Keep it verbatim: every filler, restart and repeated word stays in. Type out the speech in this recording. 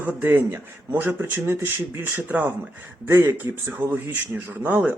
Сьогодення може причинити ще більше травми. Деякі психологічні журнали.